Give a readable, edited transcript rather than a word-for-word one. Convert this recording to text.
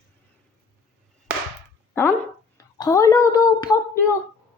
Tamam. Hala da patlıyor.